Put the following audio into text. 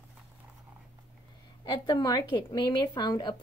At the market, Maymay found a